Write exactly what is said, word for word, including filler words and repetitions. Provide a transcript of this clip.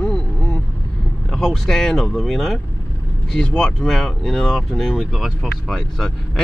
A whole stand of them, you know. She's wiped them out in an afternoon with glyphosate. So.